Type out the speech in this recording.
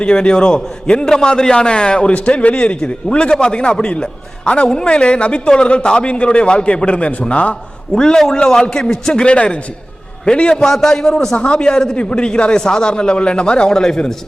வேண்டியவரோ என்ற மாதிரியான ஒரு ஸ்டைல் வெளியே இருக்குது. உள்ளுக்க பாத்தீங்கன்னா அப்படி இல்லை. ஆனா உண்மையிலே நபித்தோழர்கள் தாபீன்களுடைய வாழ்க்கை எப்படி இருந்தேன்னு சொன்னா, உள்ள உள்ள வாழ்க்கை மிச்சம் கிரேடா இருந்துச்சு. வெளியே பார்த்தா இவர் ஒரு சஹாபியா இருந்துட்டு இப்படி இருக்கிறாரே சாதாரண லெவல்ல என்ன மாதிரி அவங்களோட லைஃப் இருந்துச்சு.